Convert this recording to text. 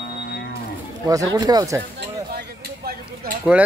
Washer कुठल्या गावचं आहे? कोळ्या.